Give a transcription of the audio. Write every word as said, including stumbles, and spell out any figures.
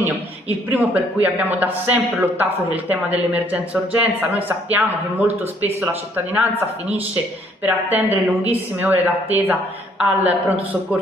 Il primo per cui abbiamo da sempre lottato è il tema dell'emergenza urgenza. Noi sappiamo che molto spesso la cittadinanza finisce per attendere lunghissime ore d'attesa al pronto soccorso.